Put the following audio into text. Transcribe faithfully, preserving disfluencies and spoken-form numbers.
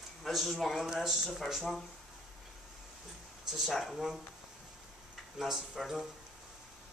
This is one of this is the first one. It's the second one. And that's the third one.